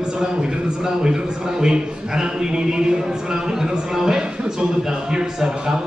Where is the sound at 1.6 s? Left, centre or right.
Centre.